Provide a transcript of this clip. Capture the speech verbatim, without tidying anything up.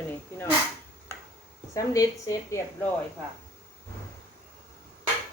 นี่พี่น้อง สำเร็จเสร็จเรียบร้อยค่ะ